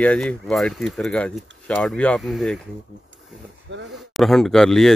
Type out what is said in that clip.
है जी वाइट तीतर का जी, शॉट भी आपने देख ली, हंट कर लिया।